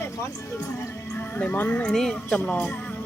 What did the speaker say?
เลมอนไอ้นี่จำลอง